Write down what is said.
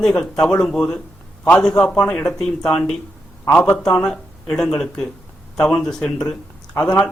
குழந்தைகள் தவழும் போது பாதுகாப்பான இடத்தையும் தாண்டி ஆபத்தான இடங்களுக்கு தவழ்ந்து சென்று அதனால்.